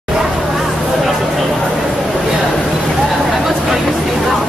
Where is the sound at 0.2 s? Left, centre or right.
Centre.